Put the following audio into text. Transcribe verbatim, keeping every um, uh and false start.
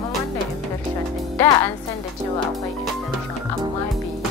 Wannan infection ɗin, da an san da cewa akwai infection, amma bai.